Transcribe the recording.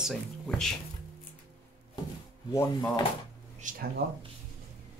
Which one more, just hang on.